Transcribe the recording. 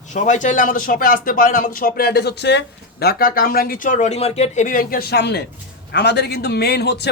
সবাই চাইলে আমাদের শপে আসতে পারেন। আমাদের শপের অ্যাড্রেস হচ্ছে ঢাকা কামরাঙ্গীরচর রডি মার্কেট, এবি ব্যাংকের সামনে। আমাদের কিন্তু মেইন হচ্ছে।